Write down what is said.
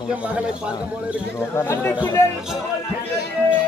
என் மகளை பார்க்கும் போல இருக்கிறது.